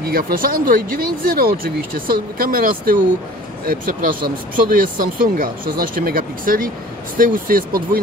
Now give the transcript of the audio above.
Gigaflasha, Android 9.0 oczywiście. Kamera z tyłu, przepraszam, z przodu jest Samsunga 16 megapikseli, z tyłu jest podwójna.